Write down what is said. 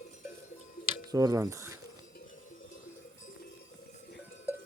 Zorlandık.